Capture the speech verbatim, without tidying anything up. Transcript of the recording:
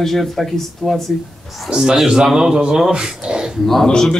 Się w takiej sytuacji? Staniesz za mną, to co? No, No żeby